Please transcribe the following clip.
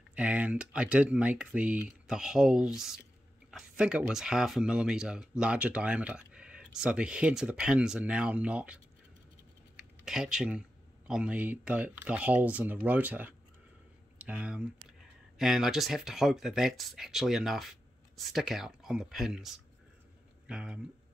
And I did make the holes, I think it was half a millimeter larger diameter, so the heads of the pins are now not catching on the holes in the rotor. And I just have to hope that that's actually enough stick out on the pins.